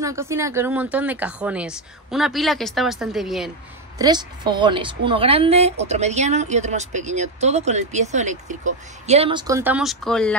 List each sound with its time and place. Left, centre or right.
0.0 s speech: centre